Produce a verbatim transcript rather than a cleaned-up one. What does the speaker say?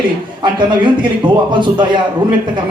आणि त्यांना विनंती केली, भाऊ, आपण सुद्धा या ऋण व्यक्त करण्यात.